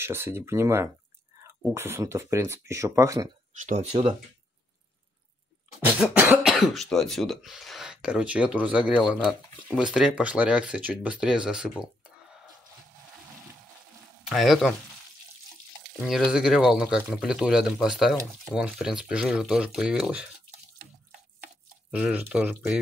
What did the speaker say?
Сейчас я не понимаю. Уксусом-то, в принципе, еще пахнет. Что отсюда? Что отсюда? Короче, эту разогрел, она быстрее пошла реакция, чуть быстрее засыпал. А эту не разогревал, ну как, на плиту рядом поставил. Вон, в принципе, жижа тоже появилась. Жижа тоже появилась.